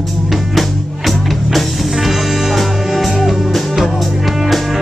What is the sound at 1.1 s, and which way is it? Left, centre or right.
Music, centre.